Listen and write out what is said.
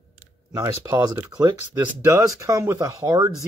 Nice positive clicks. This does come with a hard Z